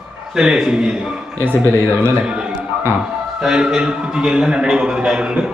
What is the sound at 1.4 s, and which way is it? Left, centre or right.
Speech, right.